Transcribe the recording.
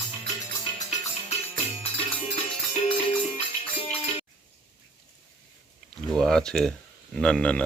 જો આ છે નાના નાના.